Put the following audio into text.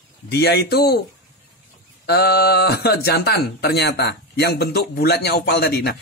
Dia itu jantan ternyata, yang bentuk bulatnya oval tadi. Nah,